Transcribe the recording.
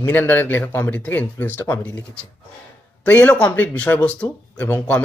মিনান্ডারের লেখা কমেডি থেকে ইনফ্লুয়েন্সটা কমেডি লিখেছে। তো এই হলো কমপ্লিট বিষয়বস্তু এবং।